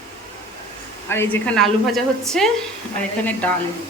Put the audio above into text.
আর এই যেখানে আলু ভাজা হচ্ছে, আর এখানে ডাল।